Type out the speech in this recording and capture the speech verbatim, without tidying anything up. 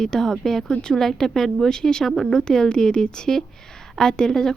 দিতে হবে। এখন চুলা একটা প্যান বসিয়ে সামান্য তেল দিয়ে দিচ্ছি। আর তেলটা যখন